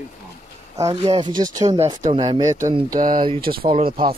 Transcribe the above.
Yeah, if you just turn left down there, mate, and you just follow the path.